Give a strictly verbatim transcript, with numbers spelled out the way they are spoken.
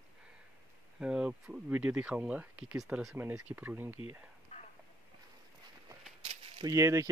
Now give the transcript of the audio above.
Video दिखाऊंगा कि किस तरह से मैंने इसकी प्रूनिंग की है। तो ये देखिए।